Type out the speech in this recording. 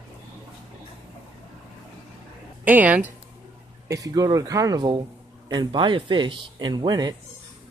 And if you go to a carnival and buy a fish and win it,